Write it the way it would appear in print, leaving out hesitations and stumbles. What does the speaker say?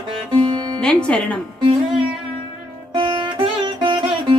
Then Charanam.